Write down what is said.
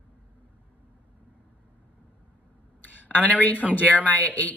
I'm going to read from Jeremiah